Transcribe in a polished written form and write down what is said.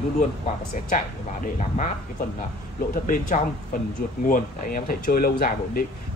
Luôn luôn quạt nó sẽ chạy và để làm mát cái phần nội thất bên trong, phần ruột nguồn để anh em có thể chơi lâu dài ổn định.